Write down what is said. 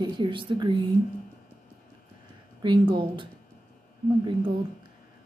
Here's the green. Green gold. Come on, green gold.